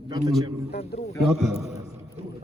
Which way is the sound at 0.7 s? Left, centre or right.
Left.